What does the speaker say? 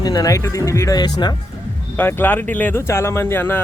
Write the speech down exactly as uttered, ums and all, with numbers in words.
నిన్న నైట్ దీన్ని వీడియో చేసిన, క్లారిటీ లేదు. చాలామంది అన్న.